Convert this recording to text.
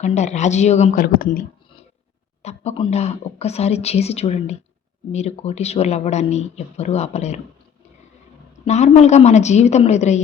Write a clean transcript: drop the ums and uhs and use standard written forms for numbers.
రాజయోగం కలుగుతుంది. తప్పకుండా ఒక్కసారి చేసి చూడండి. మీరు కోటీశ్వరులు అవ్వడాన్ని ఎవ్వరూ ఆపలేరు. నార్మల్గా మన జీవితంలో ఎదురయ్యే